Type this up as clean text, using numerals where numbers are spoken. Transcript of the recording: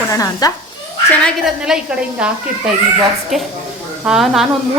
ಕೊಡೋಣ ಅಂತ. ಚೆನ್ನಾಗಿರೋದನ್ನೆಲ್ಲ ಈ ಕಡೆ ಹಿಂಗೆ ಹಾಕಿಡ್ತಾ ಇದ್ದೀನಿ ಬಾಕ್ಸ್ಗೆ. ನಾನು ಒಂದು.